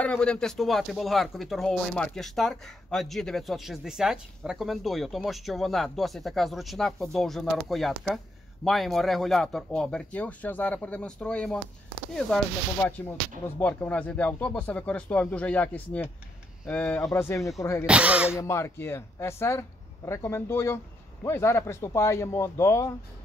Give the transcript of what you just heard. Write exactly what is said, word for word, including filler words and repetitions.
Ми будемо тестувати болгарку від торгової марки Stark A G дев'ятсот шістдесят. Рекомендую, тому що вона досить така зручна, подовжена рукоятка. Маємо регулятор обертів, що зараз продемонструємо. І зараз ми побачимо, розборка у нас йде автобуса. Використовуємо дуже якісні е, абразивні круги від торгової марки ес ер. Рекомендую. Ну і зараз приступаємо до